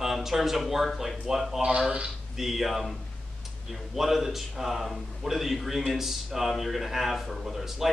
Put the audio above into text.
Terms of work, like what are the what are the agreements you're going to have for whether it's